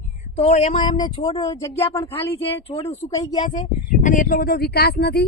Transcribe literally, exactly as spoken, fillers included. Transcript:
તો એમાં એમને છોડ જગ્યા પણ ખાલી છે, છોડ સુકાઈ ગયા છે અને એટલો બધો વિકાસ નથી.